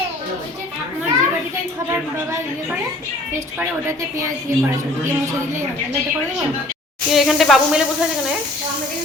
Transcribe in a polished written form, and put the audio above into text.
ওই যে ঠাকুমার যে বাটিটায় খাবার বাবা ইয়ে করে পেস্ট করে, ওটাতে পেঁয়াজ দিয়ে করা যাবে, দিয়ে মুছে দিলেই হবে। তাহলে এটা করে দেবো। কি এখানটায় বাবু মেলে বসে আছে কেন?